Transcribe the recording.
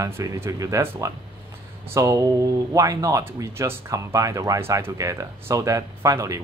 We need to use this one. So why not we just combine the right side together so that finally